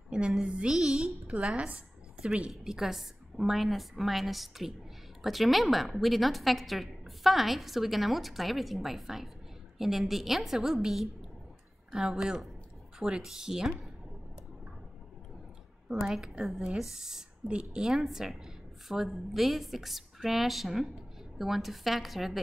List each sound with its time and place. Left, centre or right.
0.1 s a sound: centre
0.5 s speech: centre
1.2 s a sound: right
1.6 s a woman's voice: centre
2.5 s a woman's voice: centre
16.1 s a woman's voice: centre